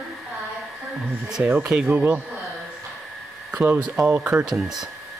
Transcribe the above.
You can say, okay Google, close all curtains.